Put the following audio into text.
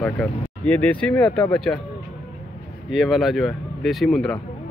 ये देसी में आता बच्चा, ये वाला जो है देसी मुंदरा।